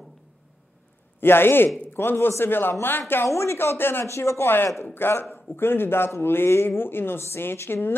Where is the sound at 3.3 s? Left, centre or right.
Left.